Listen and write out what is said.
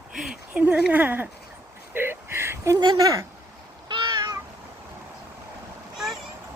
흰누나, 흰누나.